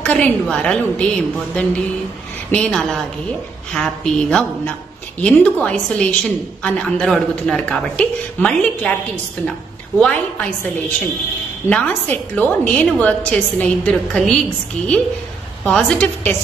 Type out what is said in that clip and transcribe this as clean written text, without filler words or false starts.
ఒక 2 వారాలు ఉంటే ఏం పోద్దండి? నేను అలాగే హ్యాపీగా ఉన్నా. ఎందుకు ఐసోలేషన్ అని అందరూ అడుగుతున్నారు కాబట్టి మళ్ళీ క్లారిటీ ఇస్తున్నా. Why isolation? నా సెట్లో నేను వర్క్ చేసిన ఇద్దరు కలీగ్స్కి పాజిటివ్ టెస్ట్.